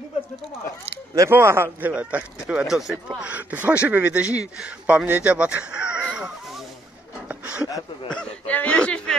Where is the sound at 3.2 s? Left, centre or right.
Right.